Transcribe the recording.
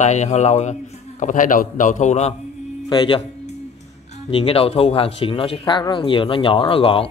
Tay hơi lâu, các bạn thấy đầu đầu thu đó phê chưa? Nhìn cái đầu thu hàng xịn nó sẽ khác rất nhiều, nó nhỏ nó gọn.